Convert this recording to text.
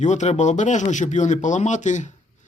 Його треба обережно, щоб його не поламати.